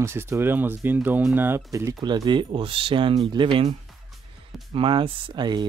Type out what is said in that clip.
Como si estuviéramos viendo una película de Ocean Eleven más.